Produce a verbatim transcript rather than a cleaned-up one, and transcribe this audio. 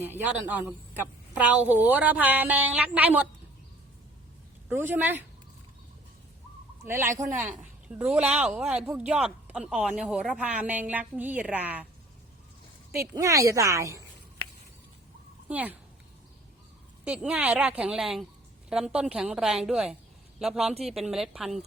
เนี่ยยอดอ่อนๆกับเพราโหระพาแมงลักได้หมด รู้ใช่ไหม หลายๆคนอ่ะ รู้แล้วว่าพวกยอดอ่อนๆเนี่ยโหระพาแมงลักยี่รา ติดง่ายจะตาย เนี่ย ติดง่ายรากแข็งแรงลำต้นแข็งแรงด้วย แล้วพร้อมที่เป็นเมล็ดพันธุ์